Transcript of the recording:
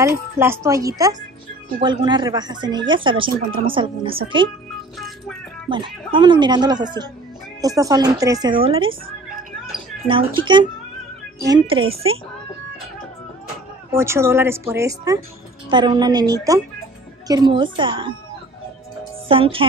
Las toallitas, hubo algunas rebajas en ellas, a ver si encontramos algunas, ¿ok? Bueno, vámonos mirándolas así. Estas salen 13 dólares. Náutica en 13. 8 dólares por esta, para una nenita. ¡Qué hermosa! Sun.